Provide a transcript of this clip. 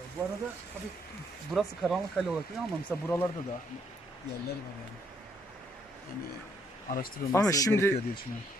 Bu arada tabii burası Karanlık Kale olarak biliyor ama mesela buralarda da yerler var yani. Yani araştırılması Ama şimdi gerekiyor diye düşünüyorum.